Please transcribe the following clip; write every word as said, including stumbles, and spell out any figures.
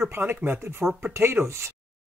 Hydroponic method for potatoes.